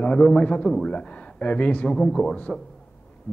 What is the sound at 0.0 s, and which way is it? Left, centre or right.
A man's voice, left.